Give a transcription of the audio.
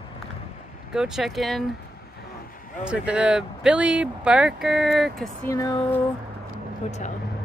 Go check in to the Billy Barker Casino Hotel.